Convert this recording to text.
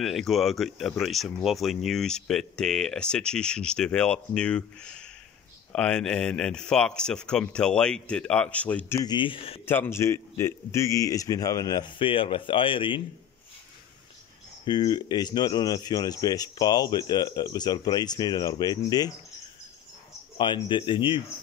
Minute ago I brought you some lovely news, but a situation's developed now, and facts have come to light that actually Dougie, it turns out that Dougie has been having an affair with Irene, who is not only Fiona's best pal, but was her bridesmaid on her wedding day. And the new